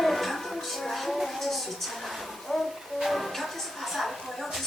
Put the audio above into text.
변동우 씨가 행복해질 수 있잖아요. 곁에서 봐서 알 거예요. 두